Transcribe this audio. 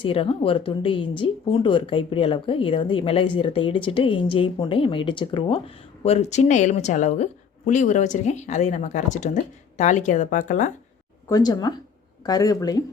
சீரகம், ஒரு துண்டு இஞ்சி, பூண்டு ஒரு கைப்பிடி அளவுக்கு. இதை வந்து மிளகு சீரகத்தை இடிச்சிட்டு இஞ்சியையும் பூண்டையும் நம்ம இடிச்சுக்கிருவோம். ஒரு சின்ன எலுமிச்சை அளவுக்கு புளி ஊற வச்சுருக்கேன். அதையும் நம்ம கரைச்சிட்டு வந்து தாளிக்கிறதை பார்க்கலாம். கொஞ்சமாக கருவேப்பிலையும்.